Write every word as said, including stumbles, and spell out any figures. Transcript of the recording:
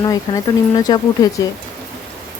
এখানে তো নিম্নচাপ উঠেছে।